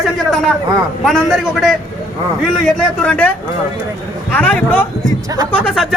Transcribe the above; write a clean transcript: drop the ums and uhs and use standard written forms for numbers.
చెప్తానా, మనందరికి ఒకటే. వీళ్ళు ఎట్లా చెప్తారంటే అన్నా, ఇప్పుడు ఒక్కొక్క సబ్జెక్ట్.